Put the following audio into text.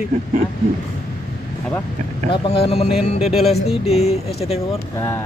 Apa? Kenapa nggak nemenin Dede Lesti di SCTV Award? Nah,